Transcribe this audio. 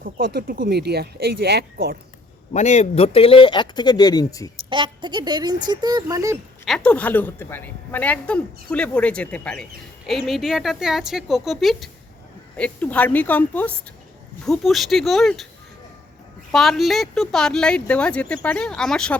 কতটুকু মিডিয়া, এই যে এক কর, মানে ধরতে গেলে 1 থেকে 1.5 ইঞ্চি। 1 থেকে 1.5 ইঞ্চিতে মানে এত ভালো হতে পারে, মানে একদম ফুলে ভরে যেতে পারে। এই মিডিয়াটাতে আছে কোকোপিট, একটু ভার্মি কম্পোস্ট, ভূপুষ্টি গোল্ড, পারলে একটু পারলাইট দেওয়া যেতে পারে। আমার সব।